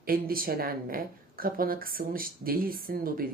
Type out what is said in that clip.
Endişelenme, kapana kısılmış değilsin, bu bir